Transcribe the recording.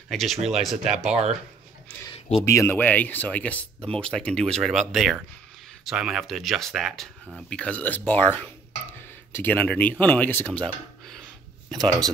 I just realized that that bar will be in the way, so I guess the most I can do is right about there. So I might have to adjust that because of this bar to get underneath. Oh no, I guess it comes out. I thought I was in.